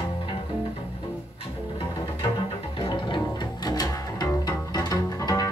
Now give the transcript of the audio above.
(no speech)